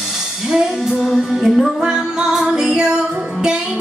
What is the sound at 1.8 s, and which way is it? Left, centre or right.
Music, centre.